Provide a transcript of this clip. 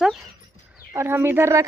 सब, और हम इधर रख।